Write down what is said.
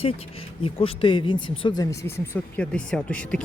І коштує він 700 замість 850. Ось ще такі.